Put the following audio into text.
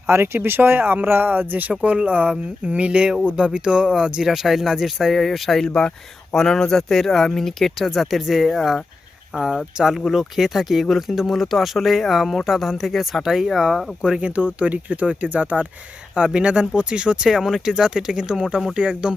আরেকটি বিষয়, আমরা যে সকল মিলে উদ্ভাবিত জিরা শাইল, নাজির শাইল বা অন্যান্য জাতের মিনিকেট জাতের যে চালগুলো খেয়ে থাকি, এগুলো কিন্তু মূলত আসলে মোটা ধান থেকে ছাঁটাই করে কিন্তু তৈরিকৃত একটি জাত। আর বিনা ধান 25 হচ্ছে এমন একটি জাত, এটা কিন্তু মোটামুটি একদম